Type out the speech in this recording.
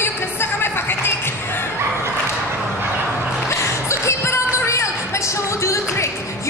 You can suck on my fucking dick. So keep it on the real. My show will do the trick.